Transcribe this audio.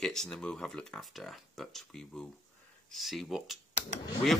And then we'll have a look after, but we will see what we have.